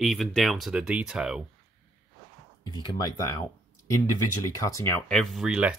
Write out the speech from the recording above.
Even down to the detail, if you can make that out, individually cutting out every letter.